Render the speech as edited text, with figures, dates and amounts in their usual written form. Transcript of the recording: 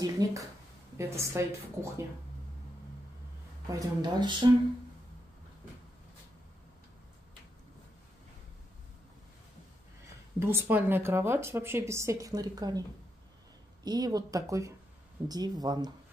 Холодильник. Это стоит в кухне. Пойдем дальше. Двуспальная кровать, вообще без всяких нареканий. И вот такой диван.